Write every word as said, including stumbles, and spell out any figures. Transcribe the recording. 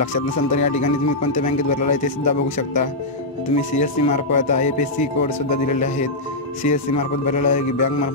लक्षात नसेल तर या ठिकाणी तुम्ही कोणत्या बँकेत भरलेला आहे ते सुद्धा बघू शकता. तुम्ही C S C मार्फत, I F S C कोडसुद्धा दिलेले आहेत. C S C मार्फत भरलेला आहे की बँक मार्फत.